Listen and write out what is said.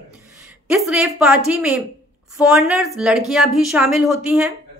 इस rave party में foreigners लड़कियां भी शामिल होती हैं।